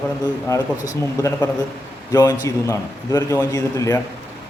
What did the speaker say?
പറയുന്നത് ആൾ കുറച്ച് ദിവസം മുമ്പ് തന്നെ പറഞ്ഞത് ജോയിൻ ചെയ്തു എന്നാണ്. ഇതുവരെ ജോയിൻ ചെയ്തിട്ടില്ല.